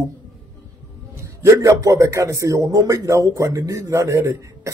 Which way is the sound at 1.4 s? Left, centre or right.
Right.